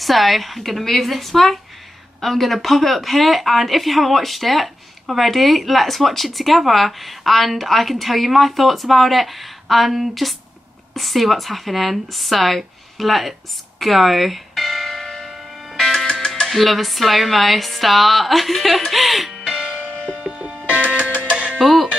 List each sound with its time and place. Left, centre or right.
0.0 s a woman's voice: centre
13.7 s church bell: centre
20.2 s music: right
20.6 s music: right
20.9 s music: right
21.5 s music: centre